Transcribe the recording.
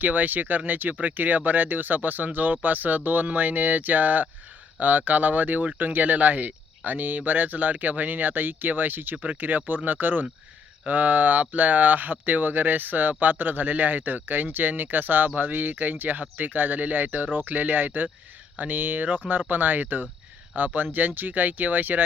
KYC करण्याची प्रक्रिया बऱ्याच दिवसापासून जवळपास 2 महिन्याच्या कालावधी उलटून गेलेला आहे आणि बऱ्याच लाडक्या बहिणीने आता eKYCची प्रक्रिया पूर्ण करून आपल्या हप्ते वगैरे पात्र झालेले आहेत. काहींचे निकसाअभावी काहींचे हप्ते काय झालेले आहेत, रोखलेले आहेत आणि रोखणार पण आहेत. पण ज्यांची काही KYC.